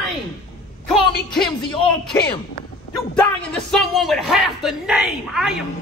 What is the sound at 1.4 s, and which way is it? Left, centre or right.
Speech, centre.